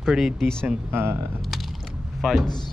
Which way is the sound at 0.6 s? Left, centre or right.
Right.